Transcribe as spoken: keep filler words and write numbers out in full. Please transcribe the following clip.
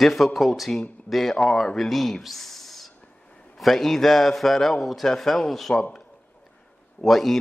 Difficulty there are reliefs. فَإِذَا فَرَغْتَ فَانصَبْ.